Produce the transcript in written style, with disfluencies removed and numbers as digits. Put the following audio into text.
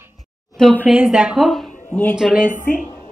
তো ফ্রেন্ডস দেখো, নিয়ে চলে এসেছি।